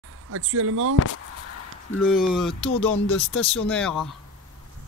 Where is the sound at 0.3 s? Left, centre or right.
Right.